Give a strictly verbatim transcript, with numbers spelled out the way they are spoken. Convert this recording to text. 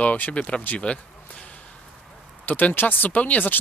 Do siebie prawdziwych, to ten czas zupełnie zaczyna